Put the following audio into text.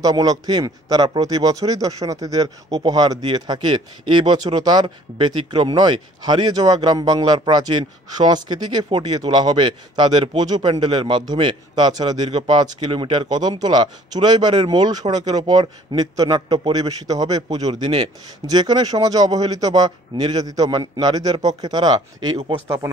মূলক থিম তারা প্রতি বছরই দর্শনার্থীদের উপহার দিয়ে থাকে। এই বছরও তার ব্যতিক্রম নয়। হারিয়ে যাওয়া গ্রাম বাংলার প্রাচীন সংস্কৃতিকে ফুটিয়ে তোলা হবে তাদের পুজো প্যান্ডেলের মাধ্যমে। তাছাড়া দীর্ঘ 5 কিলোমিটার কদমতলা চুরাইবাড়ির মূল সড়কের ওপর নৃত্যনাট্য পরিবেশিত হবে পুজোর দিনে, যেখানে সমাজে অবহেলিত বা নির্যাতিত নারীদের পক্ষে তারা এই উপস্থাপনা।